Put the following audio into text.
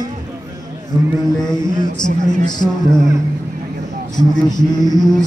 From the lakes of Minnesota to the hills.